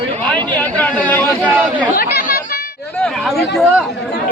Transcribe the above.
આવી ગયો.